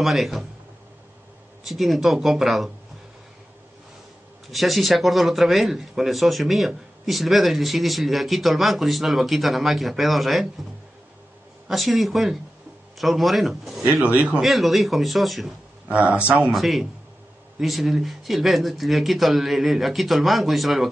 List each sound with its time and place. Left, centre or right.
0.0 s speech: centre
1.6 s speech: centre
4.5 s speech: centre
11.6 s speech: centre
15.9 s speech: centre
16.3 s speech: centre